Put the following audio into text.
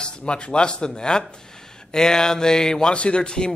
much less than that. And they want to see their team